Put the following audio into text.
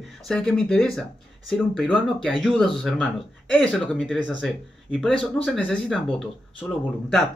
¿Saben qué me interesa? Ser un peruano que ayuda a sus hermanos. Eso es lo que me interesa hacer. Y por eso no se necesitan votos, solo voluntad.